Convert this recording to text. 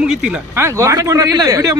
ಮುಗಿತಿಲ್ಲ. ಮಾಡ್ಕೊಂಡ್ರಿ ಇಲ್ಲ ವಿಡಿಯೋ.